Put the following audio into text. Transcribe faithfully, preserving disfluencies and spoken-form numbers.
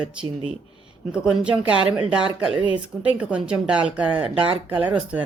వచ్చింది. ఇంకా కొంచెం caramel dark colour వేసుకుంటే ఇంకా కొంచెం dark dark colour వస్తుంది.